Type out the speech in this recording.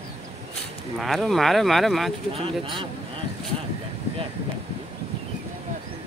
মারো মারো মারো, মাছ তো চলে যাচ্ছে।